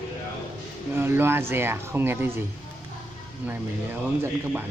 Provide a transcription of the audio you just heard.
Loa rè không nghe thấy gì. Hôm nay mình sẽ hướng dẫn các bạn.